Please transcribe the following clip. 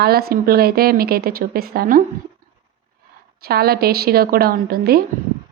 చాలా సింపుల్గా అయితే మీకైతే చూపిస్తాను. చాలా టేస్టీగా కూడా ఉంటుంది.